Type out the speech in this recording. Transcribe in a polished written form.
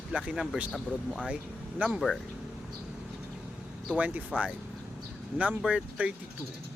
Lucky numbers abroad mo ay number 25, number 32,